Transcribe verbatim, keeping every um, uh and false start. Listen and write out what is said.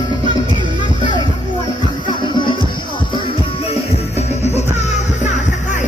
มักเต้นมักเตยมักมวนทำจอกหัวออกมาเน่ๆผู้บ่าวผู้สาวจะไก่